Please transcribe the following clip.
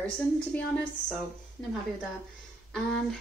To be honest, so I'm happy with that. And